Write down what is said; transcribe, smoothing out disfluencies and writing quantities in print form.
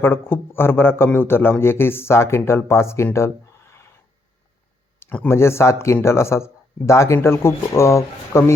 खूप हरभरा कमी उतरला, म्हणजे एकरी 6 क्विंटल, 5 क्विंटल, म्हणजे 7 क्विंटल असाच 10 क्विंटल खूप कमी.